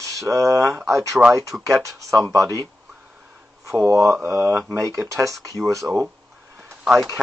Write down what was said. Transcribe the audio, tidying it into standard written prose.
I try to get somebody for make a test QSO. I